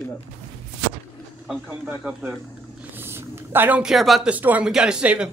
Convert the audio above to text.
I'm coming back up there. I don't care about the storm. We got to save him.